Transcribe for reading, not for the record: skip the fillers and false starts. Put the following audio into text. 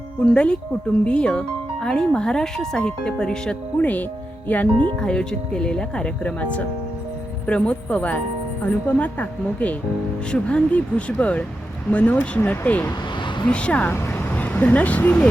पुंडलिक कुटुंबीय आणि महाराष्ट्र साहित्य परिषद पुणे यांनी आयोजित केलेल्या कार्यक्रमाचं. प्रमोद पवार, अनुपमा ताकमोगे, शुभांगी भुजबळ, मनोज नटे, विशाख, धनश्री.